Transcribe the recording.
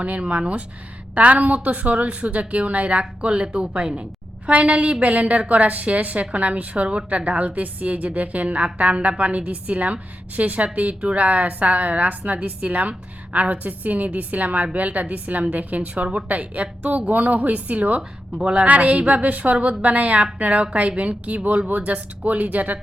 মনের মানুষ, তার মতো সরল সোজা কেউ নাই, রাগ করলে তো উপায় নাই। ফাইনালি ব্লেন্ডার করা শেষ। এখন আমি শরবতটা ঢালতেছি, এই যে দেখেন। আর ঠান্ডা পানি দিছিলাম, সেই সাথে একটু রাসনা দিছিলাম, আর হচ্ছে চিনি দিছিলাম, আর বেলটা দিছিলাম। দেখেন শরবতটা এত ঘন হয়েছিল বলার। আর এইভাবে শরবত বানাই আপনারাও খাইবেন, কি বলবো, জাস্ট কলিজাটা।